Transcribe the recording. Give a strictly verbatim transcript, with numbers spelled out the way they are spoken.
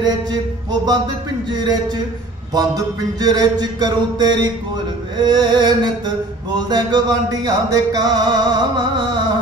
چ، اوہ بند پنجرے چ، بند پنجرے چ کروں تیری کول وے، نت بولدا گوانڈھیاں دے کاواں۔